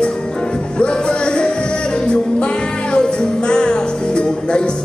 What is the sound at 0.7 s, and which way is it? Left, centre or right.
Music, left.